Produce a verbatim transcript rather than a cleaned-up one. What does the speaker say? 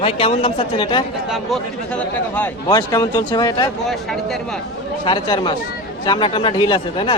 ভাই কেমন দাম চাচ্ছেন এটা? দাম বত্রিশ হাজার টাকা ভাই। বয়স কেমন চলছে ভাই এটা? বয়স সাড়ে চার মাস। সাড়ে চার মাস। চামড়া টামড়া ঢিল আছে তাই না?